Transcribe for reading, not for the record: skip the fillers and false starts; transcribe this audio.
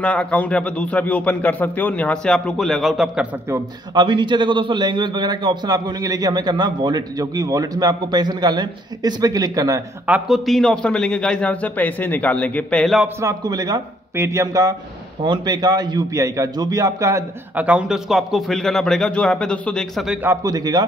Account यहाँ पे दूसरा भी ओपन कर सकते हो, यहाँ से आप लोग को लॉग आउट आप कर सकते हो। अभी नीचे देखो दोस्तों लैंग्वेज वगैरह के ऑप्शन आपको मिलेंगे, लेकिन हमें करना है वॉलेट, जो कि वॉलेट में आपको पैसे निकालने हैं, इस पे क्लिक करना है। आपको तीन ऑप्शन मिलेंगे गाइस यहाँ से पैसे निकालने के। पहला ऑप्शन आपको मिलेगा पेटीएम का, फोन पे का, यूपीआई का। जो भी आपका अकाउंट है उसको आपको फिल करना पड़ेगा। जो यहाँ पे दोस्तों देख सकते हो आपको दिखेगा।